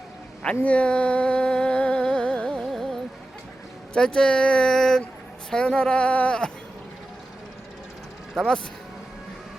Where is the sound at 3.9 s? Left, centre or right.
Centre.